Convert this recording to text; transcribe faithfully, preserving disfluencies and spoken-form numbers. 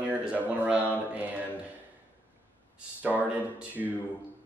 Here is I went around and started to